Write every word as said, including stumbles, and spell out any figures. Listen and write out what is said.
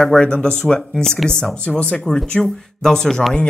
Aguardando a sua inscrição. Se você curtiu, dá o seu joinha.